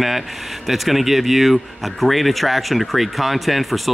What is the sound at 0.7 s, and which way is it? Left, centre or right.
Speech, centre.